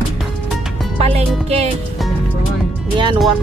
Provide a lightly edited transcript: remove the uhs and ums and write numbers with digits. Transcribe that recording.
Palengke. Yan,